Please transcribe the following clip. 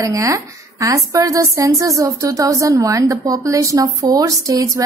As per the census of 2001, the population of four states were